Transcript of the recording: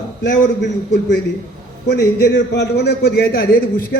Flyover building కూలిపోయింది. కొన్ని engineer part వల్ల కొద్దిగా అయితే అదేది ఉష్క.